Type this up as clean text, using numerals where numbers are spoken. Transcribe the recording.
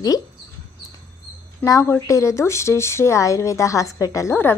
ನಾವು ಹೊರಟಿರೋದು ಶ್ರೀ ಶ್ರೀ ಆಯುರ್ವೇದ ಹಾಸ್ಪಿಟಲ್ಲು.